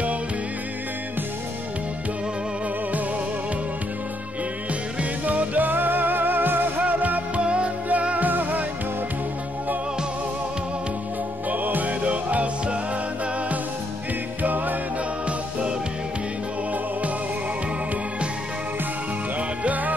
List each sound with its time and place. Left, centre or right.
5.2 s music: right
11.5 s music: right
14.4 s music: right
19.6 s music: right